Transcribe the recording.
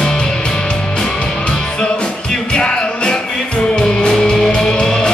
So you gotta let me know.